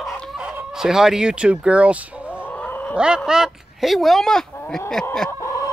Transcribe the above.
Say hi to YouTube, girls. Rock, rock. Hey, Wilma.